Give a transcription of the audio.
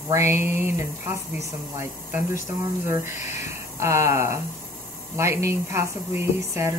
Rain and possibly some like thunderstorms or lightning possibly Saturday.